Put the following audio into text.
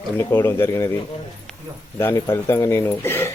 ఎన్నుకోవడం జరిగినది. దాని ఫలితంగా నేను